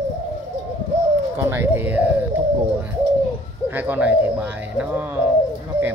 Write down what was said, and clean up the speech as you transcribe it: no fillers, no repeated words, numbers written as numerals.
Con này thì thúc cù nè. Hai con này thì bài nó kèm.